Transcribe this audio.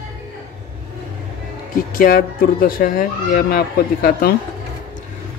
कि क्या दुर्दशा है, यह मैं आपको दिखाता हूँ।